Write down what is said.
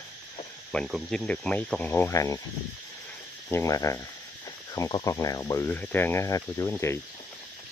Mình cũng dính được mấy con hổ hành, nhưng mà không có con nào bự hết trơn á cô chú anh chị.